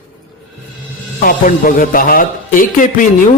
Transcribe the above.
आपण बघत आहात AKP news.